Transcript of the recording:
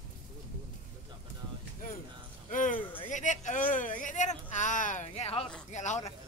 Ngă điêt, ngă điêt. Ngă hŏt, ngă lŏt.